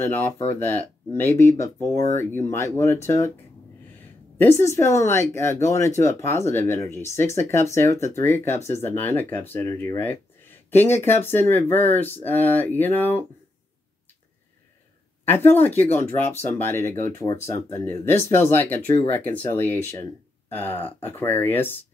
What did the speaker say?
An offer that maybe before you might would have took. This is feeling like going into a positive energy. Six of Cups there with the Three of Cups is the Nine of Cups energy, right? King of Cups in reverse, you know, I feel like you're going to drop somebody to go towards something new. This feels like a true reconciliation, Aquarius.